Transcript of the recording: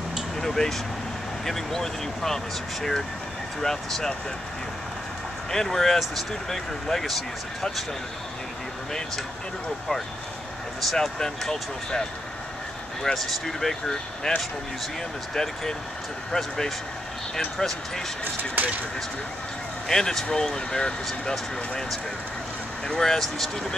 Innovation, giving more than you promise are shared throughout the South Bend community. And whereas the Studebaker legacy is a touchstone of the community and remains an integral part of the South Bend cultural fabric. And whereas the Studebaker National Museum is dedicated to the preservation and presentation of Studebaker history and its role in America's industrial landscape. And whereas the Studebaker